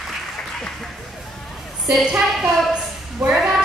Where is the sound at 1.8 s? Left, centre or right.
Centre.